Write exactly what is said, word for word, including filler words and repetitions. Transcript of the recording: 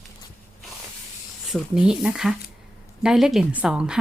สูตรนี้นะคะ ได้เลขเด่น สอง